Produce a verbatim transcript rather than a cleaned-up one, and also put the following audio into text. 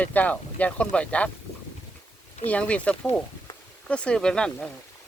เจ้าญาติคนบ่อยจัก อีหยังวีสะพู ก็ซื้อแบบนั้นเออ